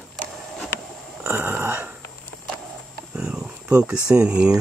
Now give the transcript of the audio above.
That'll focus in here.